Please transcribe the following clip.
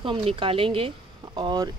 हम निकालेंगे और।